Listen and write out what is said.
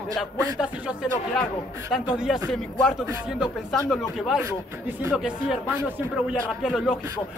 De la cuenta si yo sé lo que hago. Tantos días en mi cuarto diciendo, pensando lo que valgo. Diciendo que sí, hermano, siempre voy a rapear lo lógico.